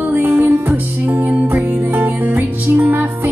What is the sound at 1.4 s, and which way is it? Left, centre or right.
Music, right.